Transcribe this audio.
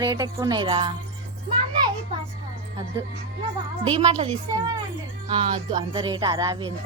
Rate ఎక్కువ ఉన్నాయిరా. అద్దు, డీమార్ట్లో తీసుకున్నా. అద్దు, అంత రేట్ అరావి ఎంత?